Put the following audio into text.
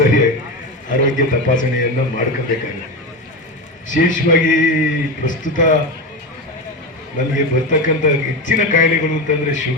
ಆರೋಗ್ಯ ತಪಾಸಣೆಯನ್ನು ಮಾಡ್ಕೋಬೇಕಾಗುತ್ತೆ. ವಿಶೇಷವಾಗಿ ಪ್ರಸ್ತುತ ನಮಗೆ ಬರ್ತಕ್ಕಂಥ ಹೆಚ್ಚಿನ ಕಾಯಿಲೆಗಳು ಅಂತಂದರೆ.